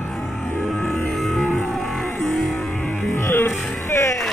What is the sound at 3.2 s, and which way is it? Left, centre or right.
Music, left.